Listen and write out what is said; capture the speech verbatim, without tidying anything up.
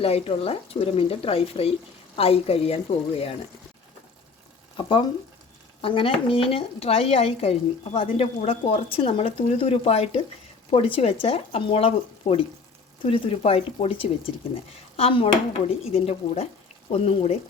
ആയിട്ടുള്ള ചൂരമീന്റെ dry fry ആയി കഴിയാൻ പോവുകയാണ്. അപ്പം അങ്ങനെ മീൻ ഡ്രൈ ആയി കഴിഞ്ഞു. അപ്പോൾ അതിന്റെ കൂടെ കുറച്ച് നമ്മൾ തുരുതുരുപ്പായിട്ട് പൊടിച്ച് വെച്ച ആ മുളക് പൊടി, തുരുതുരുപ്പായിട്ട് പൊടിച്ച് വെച്ചിരിക്കുന്നത് ആ മുളക് പൊടി ഇതിന്റെ കൂടെ ഒന്നും കൂടെ.